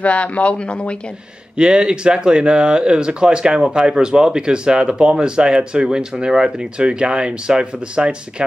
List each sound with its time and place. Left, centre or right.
0.0 s speech: left
1.6 s speech: right